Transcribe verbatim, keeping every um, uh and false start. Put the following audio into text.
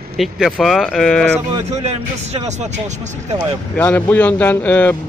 İlk defa e, Kasaba ve köylerimize sıcak asfalt çalışması ilk defa yapılıyor. Yani bu yönden e,